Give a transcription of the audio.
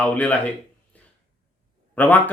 लावलेला आहे. प्रभाग.